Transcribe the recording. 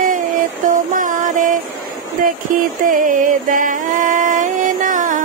তোমারে দেখিতে দেয় না।